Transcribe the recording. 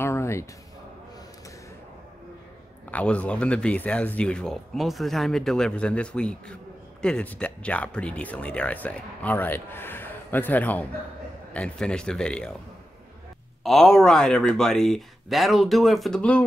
All right. I was loving the Beast as usual. Most of the time it delivers, and this week did its job pretty decently, dare I say. All right, let's head home and finish the video. All right, everybody, that'll do it for the Blue